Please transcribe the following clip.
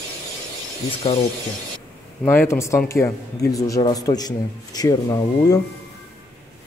Из коробки. На этом станке гильзы уже расточены в черновую.